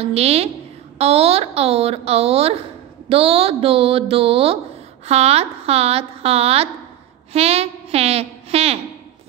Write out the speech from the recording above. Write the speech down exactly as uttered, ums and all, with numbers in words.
टांगें, और और और, दो दो दो, हाथ हाथ हाथ, हैं हैं हैं।